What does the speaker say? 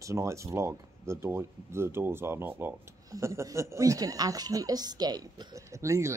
Tonight's vlog, the doors are not locked. We can actually escape. Legally.